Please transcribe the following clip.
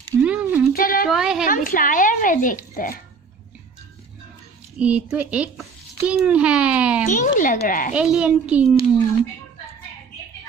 चलो टॉय है, हम फ्लायर में देखते हैं। ये तो एक किंग है, किंग लग रहा है, एलियन किंग।